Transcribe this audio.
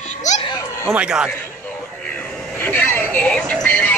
Oh my god.